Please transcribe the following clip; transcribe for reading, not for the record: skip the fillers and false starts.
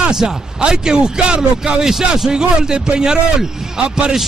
Hay que buscarlo, cabezazo y gol de Peñarol. Apareció.